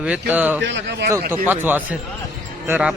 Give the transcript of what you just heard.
वेत चौथं पाचवं असेल तर.